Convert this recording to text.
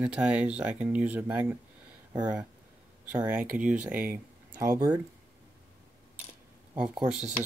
Magnetize, I can use a magnet, or a, sorry, I could use a halberd. Of course, this is